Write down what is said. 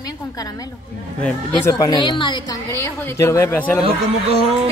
También con caramelo. Dulce panela. Crema de cangrejo, de Quiero ver, hacerlo. No, ¿cómo?